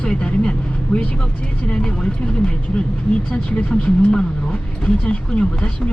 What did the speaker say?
에 따르면 외식업체의 지난해 월평균 매출은 2,736만 원으로 2019년보다